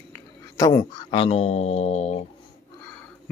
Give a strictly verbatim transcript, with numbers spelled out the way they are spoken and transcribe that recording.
多分、あのー、